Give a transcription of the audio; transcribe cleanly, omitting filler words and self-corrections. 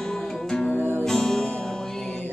(no speech)